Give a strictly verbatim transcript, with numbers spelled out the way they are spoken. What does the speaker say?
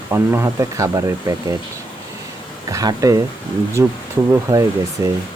অন্য হাতে খাবারের প্যাকেট। ঘাটে জুবুথুবু হয়ে গেছে।